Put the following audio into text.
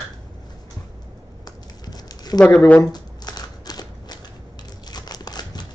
Good luck, everyone.